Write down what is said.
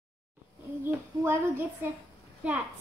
Whoever gets that.